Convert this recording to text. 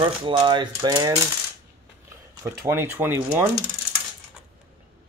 Personalized band for 2021.